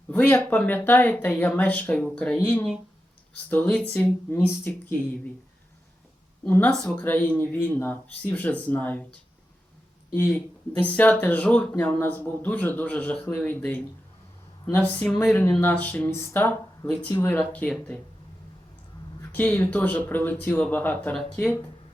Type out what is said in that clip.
Ви, як пам'ятаєте, я мешкаю в Україні, в столиці, в місті Києві. У нас в Україні війна, всі вже знають. І 10 жовтня у нас був дуже-дуже жахливий день. На всі мирні наші міста летіли ракети. В Київ теж прилетіло багато ракет.